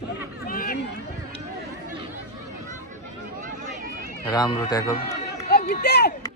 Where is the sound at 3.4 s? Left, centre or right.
Right.